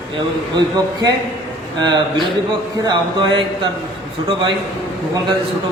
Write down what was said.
ওই পক্ষে বিরোধী পক্ষের আহত হয় তার ছোট ভাই খোকন গাজীর ছোট।